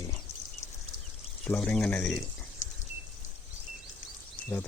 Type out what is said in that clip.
Flowering అనేది.